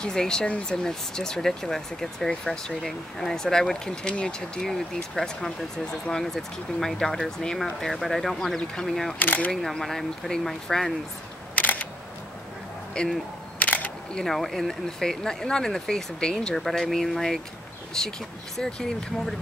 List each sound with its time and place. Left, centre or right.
0.0 s speech: centre
9.2 s speech: left
9.5 s speech: centre
11.5 s single-lens reflex camera: left
13.0 s speech: centre
13.6 s single-lens reflex camera: left
14.1 s speech: centre